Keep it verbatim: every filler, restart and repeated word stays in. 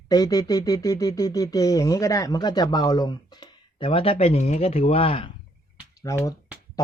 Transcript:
ตีตีตีตีตีตีตีตีตีอย่างนี้ก็ได้ มันก็จะเบาลง แต่ว่าถ้าเป็นอย่างนี้ก็ถือว่า เรา